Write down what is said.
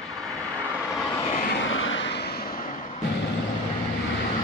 (no speech)